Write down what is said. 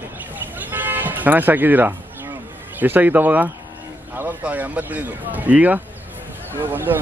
ಚೆನ್ನಾಗಿ ಸಾಕಿದ್ದೀರಾ? ಎಷ್ಟಾಗಿತ್ತು ಅವಾಗ? ಆವಾಗ 80 ಬಿದ್ದಿದ್ದು. ಈಗ? ಇವಾಗ ಒಂದು.